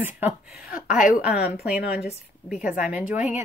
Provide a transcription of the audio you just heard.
So I plan on, just because I'm enjoying it